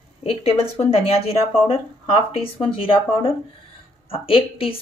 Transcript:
1 tablespoon धनिया जीरा powder, half teaspoon जीरा पाउडर, 1 टी।